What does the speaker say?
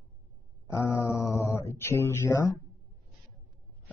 Change here.